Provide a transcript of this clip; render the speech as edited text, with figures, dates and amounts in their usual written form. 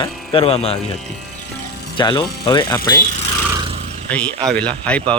કરવામાં આવી હતી. ચાલો, હવે આપણે અહીં આવેલા હાઈ પાવર.